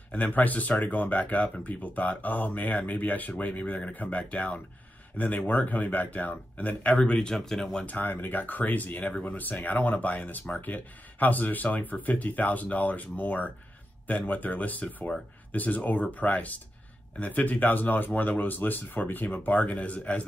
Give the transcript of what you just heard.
And then prices started going back up and people thought, oh man, maybe I should wait. Maybe they're going to come back down. And then they weren't coming back down. And then everybody jumped in at one time and it got crazy. And everyone was saying, I don't want to buy in this market. Houses are selling for $50,000 more than what they're listed for. This is overpriced. And then $50,000 more than what it was listed for became a bargain as